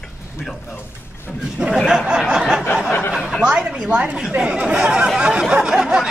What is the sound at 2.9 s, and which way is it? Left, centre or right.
Speech, left.